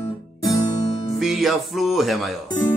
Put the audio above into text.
Vi a flor, Ré maior.